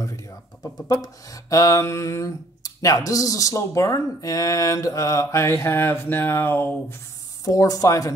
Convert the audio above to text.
Video up. Now, this is a slow burn, and I have now 4, 5, and